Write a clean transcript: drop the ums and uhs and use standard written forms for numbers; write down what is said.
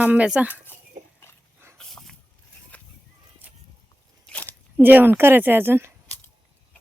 आंब्याचा. जेवण करायचं आहे अजून.